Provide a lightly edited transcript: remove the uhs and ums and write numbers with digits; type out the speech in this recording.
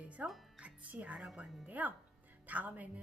대해서 같이 알아보았는데요. 다음에는